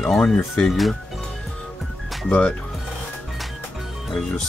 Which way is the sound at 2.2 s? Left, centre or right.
Left.